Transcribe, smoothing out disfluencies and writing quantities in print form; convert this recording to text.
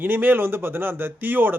இனிமேல் வந்து பார்த்தீங்கன்னா அந்த தீயோட